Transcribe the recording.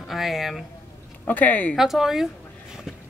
I am. Okay. How tall are you?